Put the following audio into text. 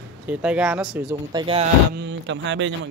Thì tay ga nó sử dụng tay ga cầm hai bên nha mọi.